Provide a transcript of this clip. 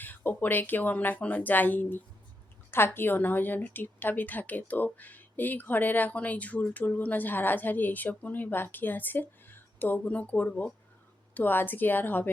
ওপরে কেউ আমরা এখনও যাইনি, থাকিও না, ওই জন্য টিপটাপই থাকে। তো এই ঘরের এখন এই ঝুল টুলগুলো ঝাড়াঝাড়ি এইসবগুলোই বাকি আছে, তো ওগুলো করবো। তো আজকে আর হবে।